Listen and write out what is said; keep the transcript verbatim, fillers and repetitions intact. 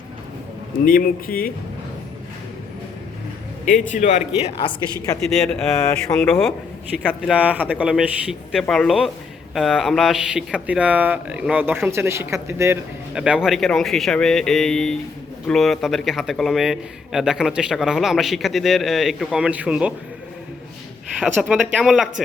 নিমুখী। এই ছিল আর কি আজকে শিক্ষার্থীদের আহ, সংগ্রহ। শিক্ষার্থীরা হাতে কলমে শিখতে পারলো। আহ, আমরা শিক্ষার্থীরা ন- দশম শ্রেণীর শিক্ষার্থীদের ব্যবহারিকের অংশ হিসাবে এইগুলো তাদেরকে হাতে কলমে আহ, দেখানোর চেষ্টা করা হলো। আমরা শিক্ষার্থীদের আহ, একটু কমেন্ট শুনবো। আচ্ছা, তোমাদের কেমন লাগছে?